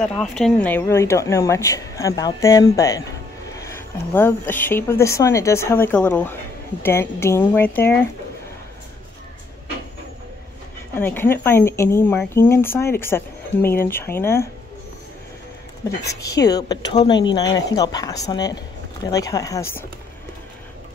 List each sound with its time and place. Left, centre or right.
0.0 s speech: centre
11.0 s speech: centre
16.1 s speech: centre